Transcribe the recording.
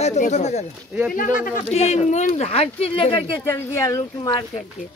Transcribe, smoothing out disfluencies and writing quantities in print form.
देखो, तीन बूंद हर चीज लेकर के चल गया लूट मार करके।